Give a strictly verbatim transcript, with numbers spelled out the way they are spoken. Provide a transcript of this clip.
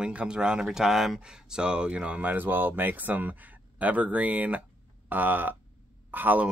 Comes around every time, so you know, I might as well make some evergreen uh, Halloween.